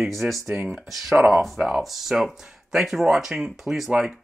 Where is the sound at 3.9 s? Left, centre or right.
Centre.